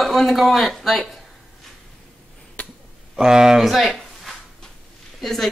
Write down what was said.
When the girl went like, it was like.